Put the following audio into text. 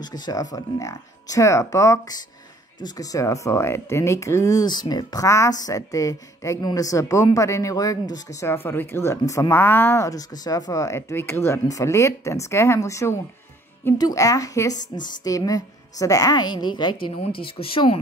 Du skal sørge for, at den er tør boks. Du skal sørge for, at den ikke rides med pres, at der er ikke nogen, der sidder og bomber den i ryggen. Du skal sørge for, at du ikke rider den for meget, og du skal sørge for, at du ikke rider den for lidt. Den skal have motion. Jamen, du er hestens stemme, så der er egentlig ikke rigtig nogen diskussion.